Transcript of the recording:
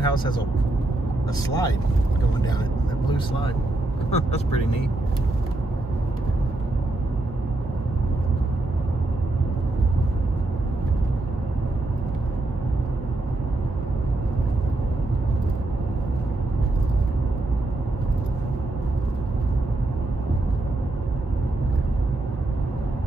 House has a slide going down it, that blue slide. That's pretty neat.